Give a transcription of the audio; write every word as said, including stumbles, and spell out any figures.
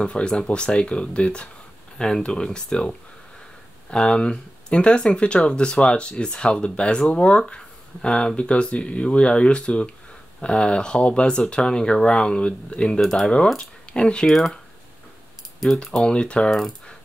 For example, Seiko did and doing still. Um, interesting feature of this watch is how the bezel work, uh, because you, you, we are used to uh, whole bezel turning around with, in the diver watch, and here you'd only turn.